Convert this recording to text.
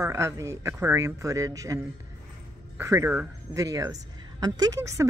Of the aquarium footage and critter videos. I'm thinking some.